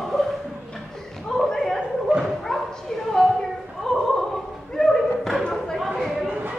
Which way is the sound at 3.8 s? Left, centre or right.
Centre.